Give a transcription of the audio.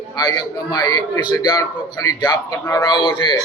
આ યજ્ઞમાં 21,000 તો ખાલી જાપ કરનારાઓ છે.